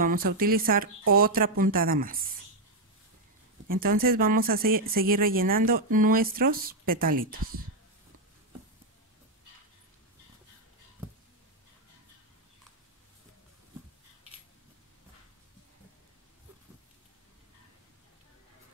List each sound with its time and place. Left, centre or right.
0.0 s speech: right
3.6 s speech: right